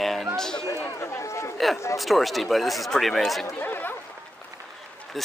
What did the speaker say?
And yeah, it's touristy, but this is pretty amazing. This